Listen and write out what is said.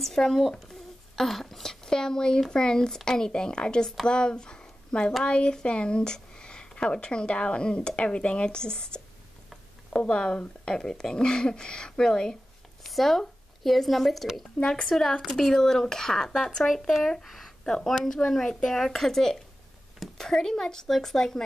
From family, friends, anything. I just love my life and how it turned out and everything. I just love everything, really. So here's number 3. Next would have to be the little cat that's right there, the orange one right there, because it pretty much looks like my